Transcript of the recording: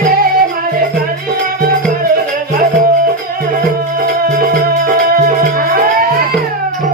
मारे कार्यान पार लगा दो।